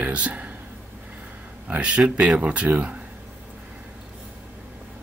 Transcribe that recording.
Is I should be able to.